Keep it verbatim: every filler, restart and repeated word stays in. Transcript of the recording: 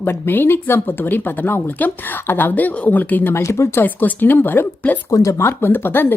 But main exam பொறுத்தவரையும் பார்த்தோம்னா உங்களுக்கு, அதாவது உங்களுக்கு இந்த மல்டிபிள் சாய்ஸ் கொஸ்டினும் வரும். ப்ளஸ் கொஞ்சம் மார்க் வந்து பார்த்தா இந்த.